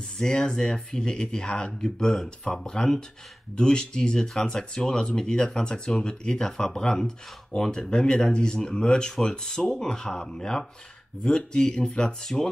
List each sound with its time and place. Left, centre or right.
0.2 s speech: centre